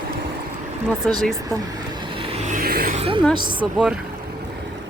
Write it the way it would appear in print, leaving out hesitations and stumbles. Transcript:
Масажистам. Це наш собор.